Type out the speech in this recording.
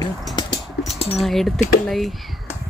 நான் எடுத்துக்கலை.